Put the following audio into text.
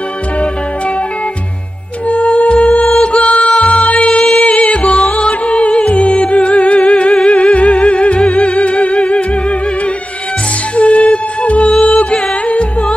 누가 이 거리를 슬프게.